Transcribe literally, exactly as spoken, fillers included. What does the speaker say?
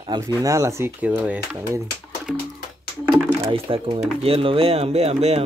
Al final así quedó esta, miren. Ahí está con el hielo, vean, vean, vean.